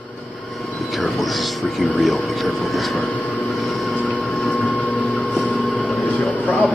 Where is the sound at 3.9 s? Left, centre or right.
Left.